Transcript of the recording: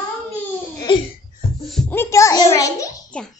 You ready? Yeah.